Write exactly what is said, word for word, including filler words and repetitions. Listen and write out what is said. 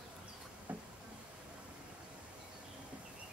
(no speech)